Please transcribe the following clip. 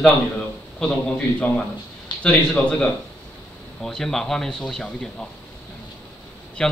道你的扩充工具装完了。这里是有这个，我先把画面缩小一点哦。像。